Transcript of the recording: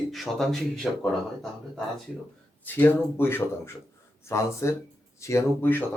শতাংশে হিসাব করা হয় তাহলে তারা ছিল 96%। ফ্রান্সের 96%